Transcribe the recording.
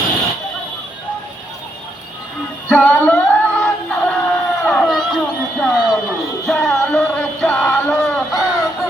চালো চালো চালো রে চালো।